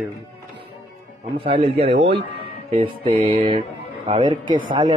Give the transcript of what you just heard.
Vamos a darle el día de hoy. A ver qué sale.